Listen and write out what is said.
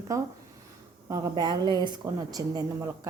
ఒక బ్యాగ్లో వేసుకొని వచ్చిందండి ములక్కాయ.